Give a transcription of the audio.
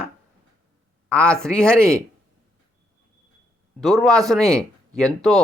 ఆ శ్రీహరి దూర్వాసుని ఎంతో